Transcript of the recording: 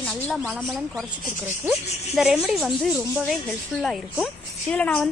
நல்லா மளமளன்னு குறைச்சி கொடுக்குறதுக்கு இந்த ரெமெடி வந்து ரொம்பவே ஹெல்ப்ஃபுல்லாக இருக்கும். இதில் நான் வந்து